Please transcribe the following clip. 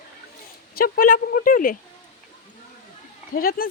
चप्पल आपण कुठे ठेवले? ह्याच्यातनं.